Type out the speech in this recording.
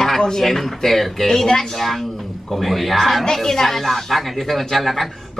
A Chenter, que es un gran comediante, un charlatán, él dice un charlatán.